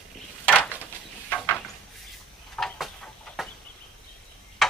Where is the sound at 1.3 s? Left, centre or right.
Centre.